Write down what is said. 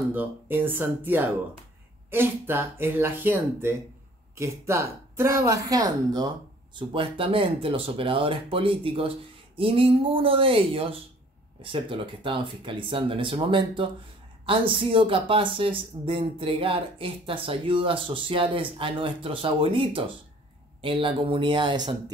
En Santiago. Esta es la gente que está trabajando, supuestamente los operadores políticos, y ninguno de ellos, excepto los que estaban fiscalizando en ese momento, han sido capaces de entregar estas ayudas sociales a nuestros abuelitos en la comunidad de Santiago.